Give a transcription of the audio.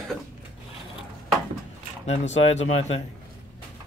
Then the sides of my thing.